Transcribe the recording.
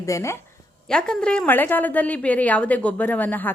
ಇದ್ದೇನೆ. ಯಾಕಂದರೆ ಮಳೆಗಾಲದಲ್ಲಿ ಬೇರೆ ಯಾವುದೇ ಗೊಬ್ಬರವನ್ನು.